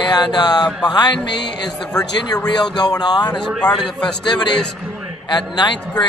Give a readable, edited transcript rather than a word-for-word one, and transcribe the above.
And behind me is the Virginia Reel going on as a part of the festivities at 9th grade.